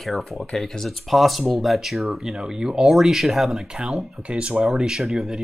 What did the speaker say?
Careful, okay, because it's possible that you already should have an account, okay? So I already showed you a video.